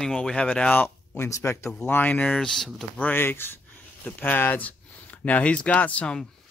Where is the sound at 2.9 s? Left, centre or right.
Left.